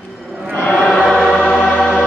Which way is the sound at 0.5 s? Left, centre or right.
Left.